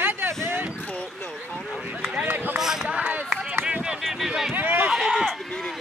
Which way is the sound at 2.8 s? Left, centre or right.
Right.